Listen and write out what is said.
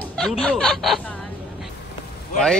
जूडियो। भाई।